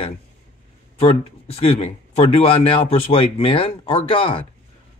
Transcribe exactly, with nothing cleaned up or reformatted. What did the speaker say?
For, excuse me, for do I now persuade men or God?